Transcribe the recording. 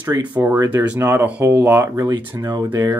Straightforward, there's not a whole lot really to know there.